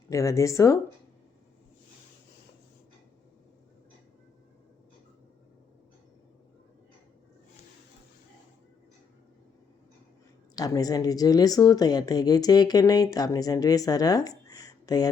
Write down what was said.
રહેવા દેશું. આપણે સેન્ડવિચ જોઈ લઈશું તૈયાર થઈ ગઈ છે કે નહીં. તો આપણી સેન્ડવિચ સરસ તૈયાર.